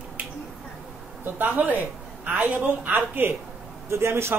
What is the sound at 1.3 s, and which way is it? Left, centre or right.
A woman's voice, right.